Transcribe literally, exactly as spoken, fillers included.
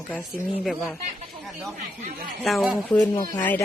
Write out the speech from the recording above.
ก็สิมีแบบว่า เตามาพื้นมาพาย.